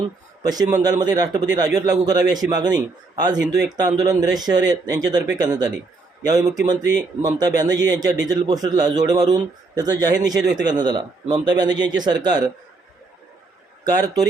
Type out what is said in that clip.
पश्चिम बंगालमध्ये राष्ट्रपती राजवट लागू करावी अशी मागणी आज हिंदू एकता आंदोलन मिरज शहर यांच्यातर्फे करण्यात आली. यावेळी मुख्यमंत्री ममता बॅनर्जी यांच्या डिजिटल पोस्टरला जोडे मारून त्याचा जाहीर निषेध व्यक्त करण्यात आला. ममता बॅनर्जी यांचे सरकार कार त्वरित.